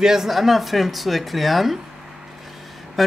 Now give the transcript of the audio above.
Diversen anderen Filmen zu erklären.